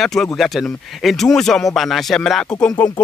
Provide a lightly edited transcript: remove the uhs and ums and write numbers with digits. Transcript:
Ato agu gutter no mu. Nti wohu sɛ ɔmo ba no ahyɛ mmara kokonkonko.